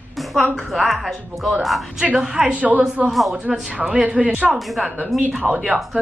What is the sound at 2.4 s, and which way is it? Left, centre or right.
Speech, right.